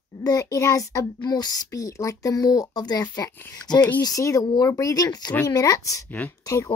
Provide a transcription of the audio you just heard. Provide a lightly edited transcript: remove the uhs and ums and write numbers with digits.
it has a more speed, like the more of the effect. So you see the water breathing, 3 minutes. Yeah. Take